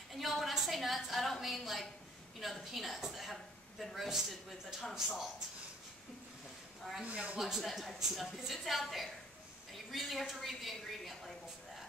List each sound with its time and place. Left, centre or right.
0.1 s a sound: centre
1.4 s a woman's voice: centre
7.1 s speech: right
7.3 s a woman's voice: centre